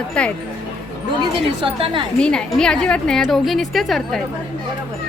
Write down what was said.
चरतायत. दोघी जणी, स्वतः नाही. मी नाही, मी अजिबात नाही. या दोघी नुसते चरतायत. बरोबर.